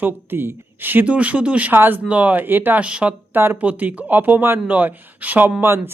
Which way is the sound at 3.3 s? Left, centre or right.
Right.